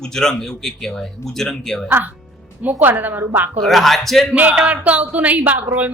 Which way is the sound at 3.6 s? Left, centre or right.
Centre.